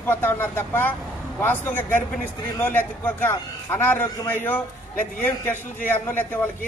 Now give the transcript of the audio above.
పోతా ఉన్నారు తప్ప వాస్తవంగా గర్భిణీ స్త్రీలో లేకపోతే ఇంకొక అనారోగ్యమయ్యో లేకపోతే ఏం టెస్టులు చేయాలనో లేకపోతే వాళ్ళకి.